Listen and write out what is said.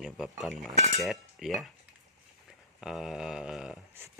Menyebabkan macet ya.